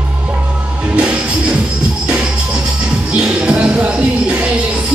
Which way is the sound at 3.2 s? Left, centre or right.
Centre.